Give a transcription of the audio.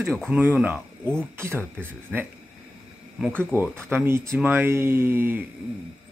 このような大きいタペスですね。もう結構畳1枚。